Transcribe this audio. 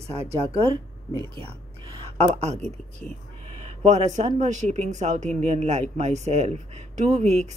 साथ जाकर मिल गया। अब आगे देखिए। For a sun worshipping South Indian like myself, 2 weeks।